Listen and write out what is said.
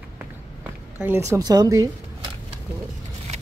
Các anh lên sớm sớm tí.